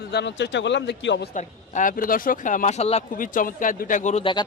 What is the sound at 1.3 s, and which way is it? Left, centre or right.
Speech, left.